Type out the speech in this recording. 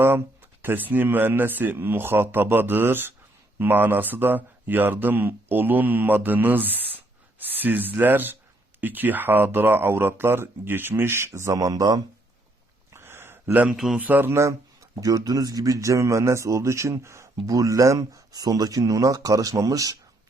Tesni müennesi muhatabadır. Manası da yardım olunmadınız sizler, iki hadıra avratlar geçmiş zamanda. Lem tunsarne, gördüğünüz gibi cem-i müennes olduğu için bu lem sondaki nuna karışmamış.